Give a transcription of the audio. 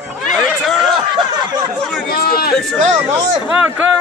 Hey, Tara! Somebody needs to get pictures of this. Come on, Carl.